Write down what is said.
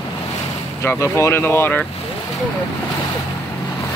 Drop the phone in the water.